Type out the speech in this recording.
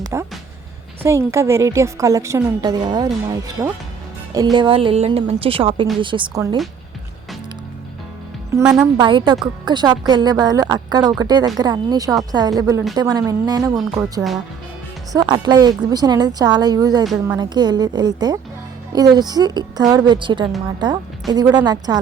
So ఇంకా variety of collection ఉంటుంది కదా నుమాయిష్లో. వెళ్ళే వాళ్ళు వెళ్ళండి, మంచి షాపింగ్ చేసేసుకోండి. మనం బయట ఒక్కొక్క షాప్కి వెళ్ళే బదులు అక్కడ ఒకటే దగ్గర అన్ని షాప్స్ అవైలబుల్ ఉంటే మనం ఎన్నైనా కొనుక్కోవచ్చు కదా. సో అట్లా ఈ ఎగ్జిబిషన్ అనేది చాలా యూజ్ అవుతుంది మనకి వెళ్తే. ఇది వచ్చేసి థర్డ్ బెడ్షీట్ అనమాట. ఇది కూడా నాకు చాలా.